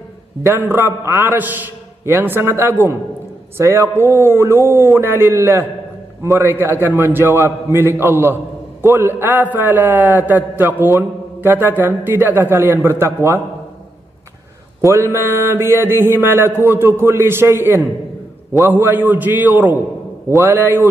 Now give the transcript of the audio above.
dan Rabb Arsy yang sangat agung. Sayaquluna lillah, mereka akan menjawab milik Allah. Qul afala tattaqun, katakan tidakkah kalian bertakwa? Qul ma biyadihi malakutu kulli syai'in wa huwa yujiru wa la.